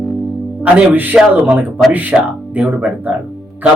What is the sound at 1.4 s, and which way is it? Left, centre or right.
Speech, right.